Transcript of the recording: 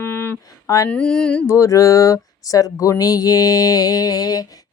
அன்புரு சற்குணியே.